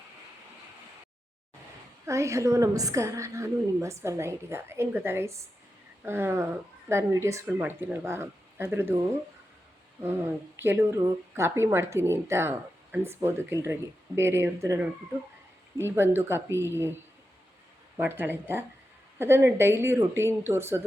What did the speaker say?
Hi, hello, ನಮಸ್ಕಾರ. ನಾನು ನಿಮ್ಮ ಸ್ವರ್ಣ ಈಡಿಗ. ಏನು ಗೊತ್ತಾ ಗೈಸ್, ನಾನು ವೀಡಿಯೋಸ್ಗಳು ಮಾಡ್ತೀನಲ್ವಾ, ಅದರದ್ದು ಕೆಲವರು ಕಾಪಿ ಮಾಡ್ತೀನಿ ಅಂತ ಅನಿಸ್ಬೋದು ಕೆಲವ್ರಿಗೆ. ಬೇರೆಯವ್ರದ್ದನ್ನ ನೋಡ್ಬಿಟ್ಟು ಇಲ್ಲಿ ಬಂದು ಕಾಪಿ ಮಾಡ್ತಾಳೆ ಅಂತ. ಅದನ್ನು ಡೈಲಿ ರೊಟೀನ್ ತೋರಿಸೋದು.